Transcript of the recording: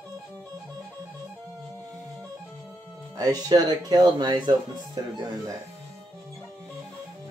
I should have killed myself instead of doing that.